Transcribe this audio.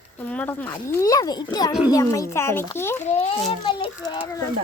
നമ്മുടെ നല്ല വെയിറ്റ് ആണല്ലേ അമ്മ ഈ ചേനയ്ക്ക്?